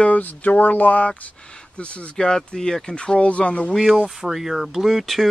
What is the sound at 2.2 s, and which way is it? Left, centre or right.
Speech, centre.